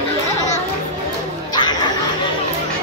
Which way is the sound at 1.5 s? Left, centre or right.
Centre.